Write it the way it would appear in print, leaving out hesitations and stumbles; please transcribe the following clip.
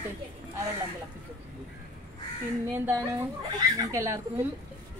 ആ വെള്ളം തിളപ്പിക്കും. പിന്നെ എന്താണ്, നിങ്ങൾക്ക് എല്ലാവർക്കും.